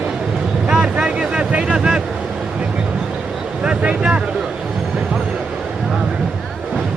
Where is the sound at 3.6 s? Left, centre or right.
Right.